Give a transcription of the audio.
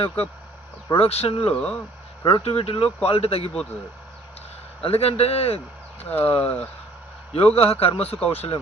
యొక్క ప్రొడక్షన్లో, ప్రొడక్టివిటీలో క్వాలిటీ తగ్గిపోతుంది. ఎందుకంటే యోగా కర్మసు కౌశల్యం.